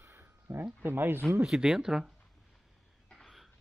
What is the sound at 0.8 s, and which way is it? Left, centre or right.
Speech, right.